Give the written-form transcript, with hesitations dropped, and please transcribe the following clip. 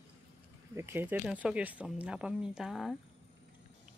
개들은 속일 수 없나 봅니다.